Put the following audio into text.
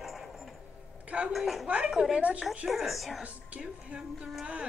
Cowboy, why are you being such a jerk? Just give him the rug.